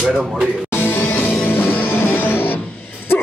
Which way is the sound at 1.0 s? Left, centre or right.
Left.